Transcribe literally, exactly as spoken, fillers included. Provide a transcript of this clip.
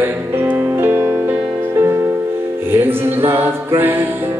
Isn't love grand?